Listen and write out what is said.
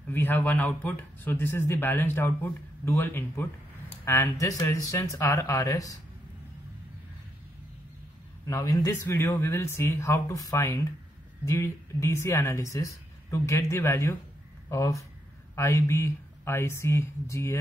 We have one output, so this is the balanced output dual input, and this resistance RRS. Now in this video we will see how to find the DC analysis to get the value of IB, IC, GS.